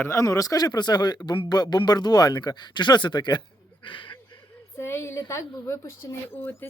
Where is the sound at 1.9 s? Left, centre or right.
Left.